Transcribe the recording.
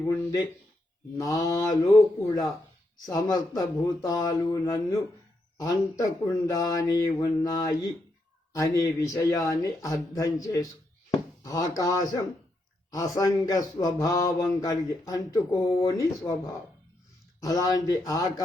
ఉండే నాలో కూడా సమస్త భూతాలు నన్ను అంటకుండానే ఉన్నాయి అనే విషయాన్ని అర్థం చేసుకో. ఆకాశం అసంగ స్వభావం కలిగి, అంటుకోని స్వభావం. అలాంటి.